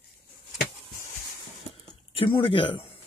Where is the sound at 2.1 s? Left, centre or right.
Left.